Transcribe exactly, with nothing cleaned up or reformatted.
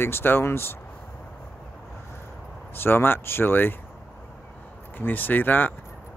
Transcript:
Stones. So I'm actually, can you see that?